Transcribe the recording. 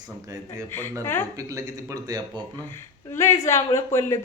काय ते पडणार, पिकलं किती पडतंय आपोआप ना. लय जांभळं पडले.